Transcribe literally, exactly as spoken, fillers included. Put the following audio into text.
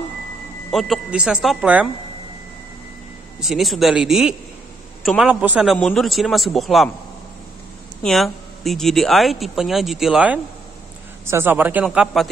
Untuk desain stop lamp di sini sudah L E D, cuma lampu sen dan mundur di sini masih bohlam. Ya, di G D I tipenya G T Line, sensor parkir lengkap.